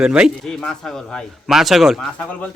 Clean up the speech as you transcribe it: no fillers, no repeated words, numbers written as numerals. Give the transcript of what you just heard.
ভাই? জি, মা ছাগল ভাই। মা ছাগল। মা ছাগল বলতে।